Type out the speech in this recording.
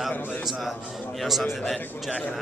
Was something that Jack and I.